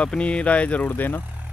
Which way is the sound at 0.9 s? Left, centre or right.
Left.